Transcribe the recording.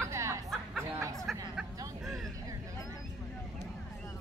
Yeah. Don't do either of those things.